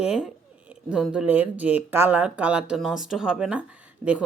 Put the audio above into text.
ধুন্দুলের যে কালারটা নষ্ট হবে না। দেখুন।